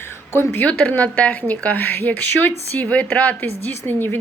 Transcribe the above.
Комп'ютерна техніка. Якщо ці витрати здійснені в